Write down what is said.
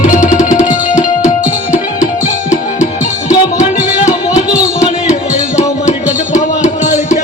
જો માંડવે મોજું માણી વહી જાવ મારી ગઢ પાવા કાળ.